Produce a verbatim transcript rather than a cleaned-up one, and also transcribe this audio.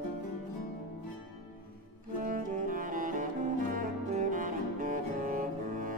(no speech)